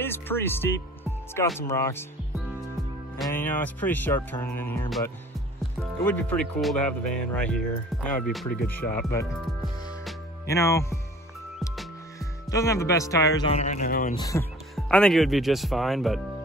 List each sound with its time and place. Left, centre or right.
0.0 s speech: centre
3.2 s speech: centre
10.5 s speech: centre
12.2 s speech: centre
13.5 s speech: left
14.1 s speech: centre